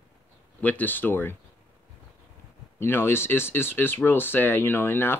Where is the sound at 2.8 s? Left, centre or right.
Left.